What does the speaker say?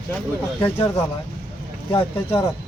अत्याचार झाला आहे. त्या अत्याचारात.